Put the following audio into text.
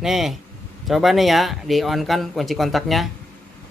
Nih, coba nih ya, di on kan kunci kontaknya.